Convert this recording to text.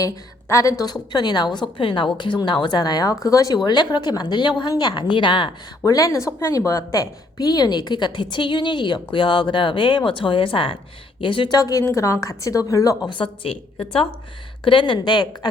다른 또 속편이 나오고 속편이 나오고 계속 나오잖아요. 그것이 원래 그렇게 만들려고 한 게 아니라 원래는 속편이 뭐였대? B unit, 그러니까 대체 유닛이었고요. 그 다음에 뭐 저예산, 예술적인 그런 가치도 별로 없었지. 그쵸? 그랬는데,